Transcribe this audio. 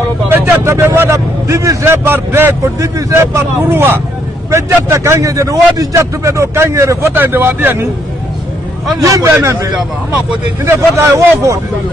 Ɓe ƴetta ɓe waɗa divisé par deux, ko divisé par trois. Ɓe ƴetta kaŋŋeeje, no woodi ƴettuɓe ɗo kaŋŋeere fota e nde waɗiya ni. Yimɓe men ɓe, inde fota e wofoode.